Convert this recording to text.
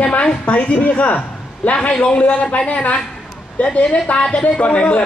ช่ไหม ไปที่พี่ค่ะ และให้ลงเรือกันไปแน่นะ เดี๋ยวได้ตาจะได้ ก็ในเมื่อ